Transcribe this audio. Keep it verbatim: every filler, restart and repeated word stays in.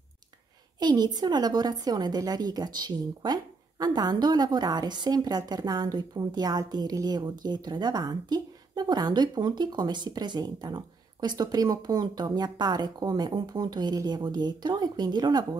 E inizio la lavorazione della riga cinque andando a lavorare sempre alternando i punti alti in rilievo dietro e davanti, lavorando i punti come si presentano. Questo primo punto mi appare come un punto in rilievo dietro e quindi lo lavoro.